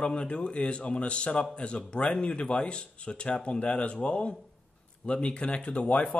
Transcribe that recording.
What I'm going to do is I'm going to set up as a brand new device. So tap on that as well. Let me connect to the Wi-Fi.